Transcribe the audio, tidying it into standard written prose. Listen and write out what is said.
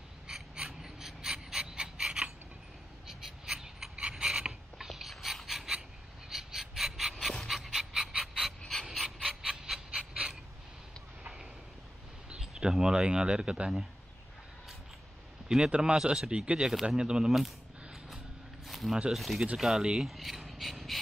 Sudah mulai ngalir getahnya. Ini termasuk sedikit ya getahnya teman-teman, termasuk sedikit sekali.